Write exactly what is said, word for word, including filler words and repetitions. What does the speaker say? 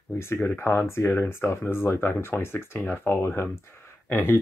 We used to go to Con Theater and stuff, and this is like back in twenty sixteen, I followed him, and he